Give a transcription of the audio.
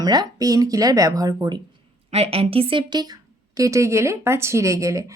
আমরা pain killer ব্যবহার করি। আর অ্যান্টিসেপটিক কেটে গেলে বা ছিঁড়ে গেলে।